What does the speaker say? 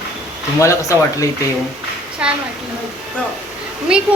तुम्हाला कसं वाटलं इथे येऊन? छान वाटलं. मी खूप.